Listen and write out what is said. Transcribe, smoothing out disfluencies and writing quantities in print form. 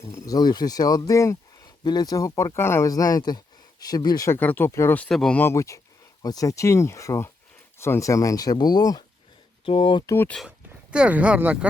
Залишився один біля цього паркана, ви знаєте, ще більше картопля росте, бо, мабуть, оця тінь, що сонця менше було, то тут теж гарна картопля.